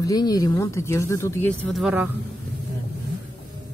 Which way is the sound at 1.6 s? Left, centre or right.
Centre.